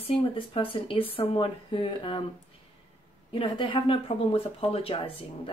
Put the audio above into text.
Seeing that this person is someone who, you know, they have no problem with apologizing.